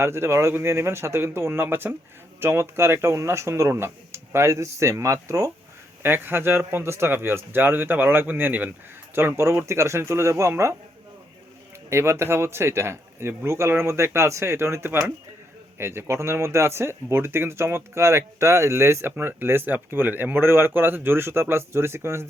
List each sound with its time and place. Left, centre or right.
0.0 s speech: right
6.0 s speech: right
9.1 s speech: right
11.9 s speech: right